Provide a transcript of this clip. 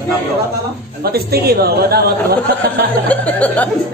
Patistigi ba? Wala ba?